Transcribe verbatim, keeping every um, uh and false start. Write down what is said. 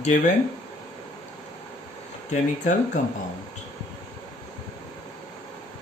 Given chemical compound.